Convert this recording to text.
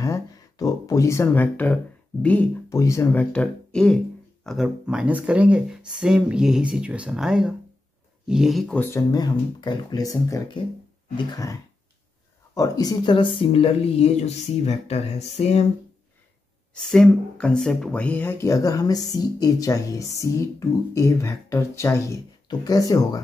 है तो position vector B position vector A अगर माइनस करेंगे सेम यही सिचुएशन आएगा। यही क्वेश्चन में हम कैलकुलेशन करके दिखाएं। और इसी तरह सिमिलरली ये जो सी वेक्टर है सेम कंसेप्ट वही है कि अगर हमें सी ए चाहिए, C to A vector चाहिए तो कैसे होगा।